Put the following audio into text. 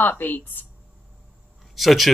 Heartbeats. Such